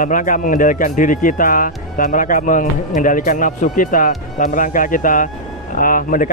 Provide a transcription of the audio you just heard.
Dalam rangka mengendalikan diri kita, dalam rangka mengendalikan nafsu kita, dalam rangka kita mendekat.